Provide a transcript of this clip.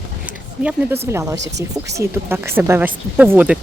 Я б не дозволяла ось цій фуксії тут так себе поводити.